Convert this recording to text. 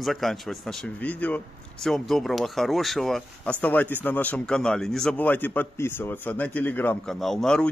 Заканчивать с нашим видео. Всем вам доброго, хорошего. Оставайтесь на нашем канале. Не забывайте подписываться на телеграм-канал, на.